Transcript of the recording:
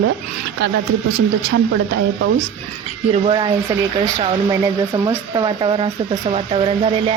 काल रात्रीपासून तर छान पडत आहे पाऊस. हिरवळ आहे सगळीकडे. श्रावण महिन्यात जसं मस्त वातावरण असतं तसं वातावरण झालेले आहे.